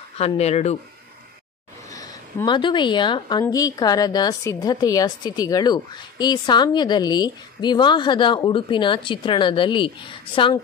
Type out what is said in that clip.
12. ಮದುವೆಯ ಅಂಗೀಕಾರದ ಸಿದ್ಧತೆಯ ಸ್ಥಿತಿಗಳು ಈ ಸಾಮ್ಯದಲ್ಲಿ ವಿವಾಹದ ಉಡುಪಿನ ಚಿತ್ರಣದಲ್ಲಿ.